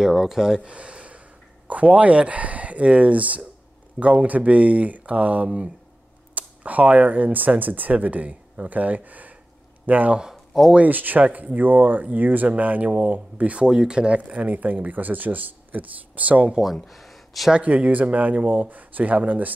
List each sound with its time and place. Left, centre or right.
0.0 s speech: centre
0.6 s a sound: right
1.7 s speech: right
10.3 s a sound: centre
10.9 s speech: right
13.7 s speech: centre; by 16.4 s right
16.6 s speech: centre
17.5 s speech: right